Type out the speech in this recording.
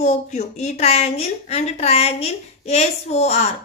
ఈ triangle and triangle SOR.